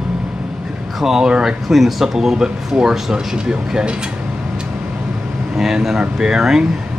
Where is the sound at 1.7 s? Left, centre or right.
Centre.